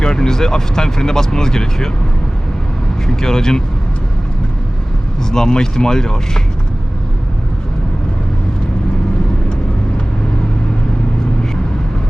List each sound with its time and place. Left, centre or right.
0.0 s speech: centre
3.1 s speech: centre
5.3 s speech: centre